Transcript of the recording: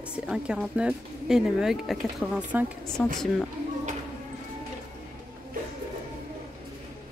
C'est 1,49 et les mugs à 85 centimes.